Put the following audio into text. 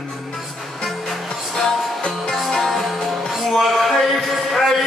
若い二人。